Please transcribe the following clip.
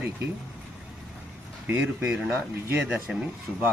అందరికీ పేరు పేరున విజయదశమి.